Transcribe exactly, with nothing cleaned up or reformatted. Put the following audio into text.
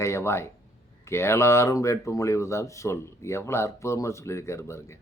வாய் கேளாரும் வேட்புமொழிவுதான் சொல். எவ்வளோ அற்புதமாக சொல்லியிருக்காரு பாருங்க.